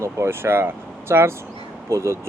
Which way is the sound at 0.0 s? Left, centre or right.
Right.